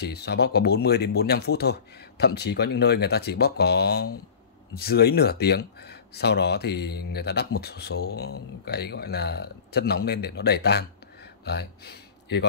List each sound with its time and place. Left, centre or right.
0.0 s speech: left